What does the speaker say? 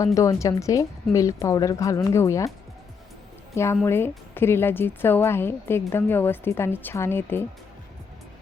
पण 2 चमचे milk powder घालून घेऊया. यामुळे खिरीला जी चव आहे ते एकदम व्यवस्थित आणि छान येते.